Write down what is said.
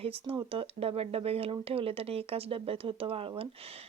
काहीच नव्हतं. डब्यात डबे घालून ठेवले आणि एकाच डब्यात होतं वाळवण.